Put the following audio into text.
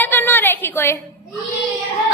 તો ન રાખી કોઈ.